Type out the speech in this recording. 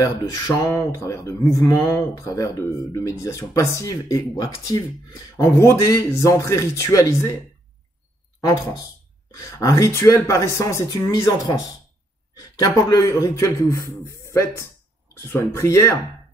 De chants, au travers de mouvements, au travers de méditation passive et ou active. En gros, des entrées ritualisées en transe. Un rituel, par essence, est une mise en transe. Qu'importe le rituel que vous faites, que ce soit une prière,